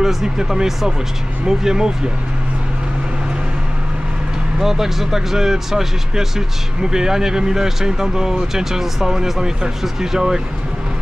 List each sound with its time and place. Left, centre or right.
0.0 s speech: centre
4.6 s speech: centre